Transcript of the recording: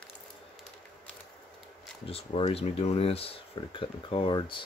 It just worries me doing this for the cutting cards.